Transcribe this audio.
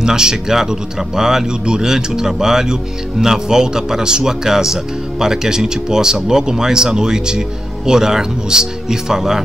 Na chegada do trabalho, durante o trabalho, na volta para sua casa, para que a gente possa logo mais à noite orarmos e falar.